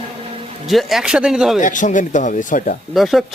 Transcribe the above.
যে একসাথে নিতে হবে? একসঙ্গে নিতে হবে ছয়টা। দর্শক।